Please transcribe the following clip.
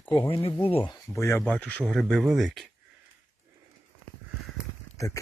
Кого й не було, бо я бачу, що гриби великі.